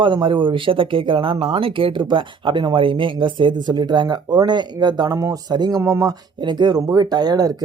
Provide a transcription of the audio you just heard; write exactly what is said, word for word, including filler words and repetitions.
அது மாதிரி ஒரு விஷயத்த கேட்கலன்னா நானே கேட்டிருப்பேன் அப்படின்ற மாதிரியுமே இங்கே சேது சொல்லிடுறாங்க. உடனே இங்கே தனமும் சரிங்க மாமா, எனக்கு ரொம்பவே டயர்டாக இருக்குது.